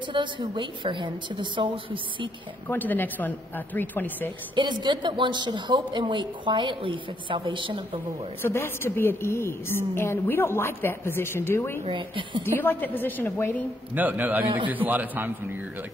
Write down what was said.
To those who wait for him, to the souls who seek him. Going to the next one, 3:26. It is good that one should hope and wait quietly for the salvation of the Lord. So that's to be at ease. And we don't like that position, do we? Right. Do you like that position of waiting? No. I mean, like, there's a lot of times when you're like